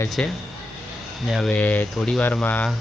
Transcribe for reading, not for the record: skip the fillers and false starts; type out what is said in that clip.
છે ને હવે થોડી વારમાં.